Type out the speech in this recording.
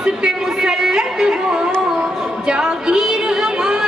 पे मुसल्लत हो जागीर।